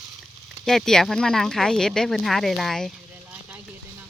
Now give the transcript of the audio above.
ยายเตี่ยเพิ่นมานั่งขายเห็ดได้เพิ่นหาได้หลาย ได้หลายขายเห็ดได้เนาะ